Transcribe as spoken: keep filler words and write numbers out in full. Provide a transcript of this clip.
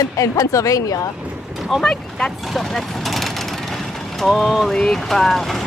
In Pennsylvania. Oh my, that's so, that's, holy crap.